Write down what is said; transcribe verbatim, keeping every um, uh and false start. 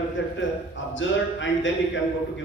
That uh, observed and then you can go to give.